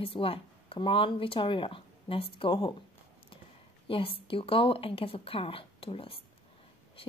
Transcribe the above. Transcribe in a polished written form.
His wife. Come on, Victoria, let's go home. Yes, you go and get the car, Dolores. She.